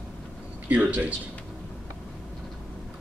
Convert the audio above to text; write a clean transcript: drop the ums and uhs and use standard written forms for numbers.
Irritates me.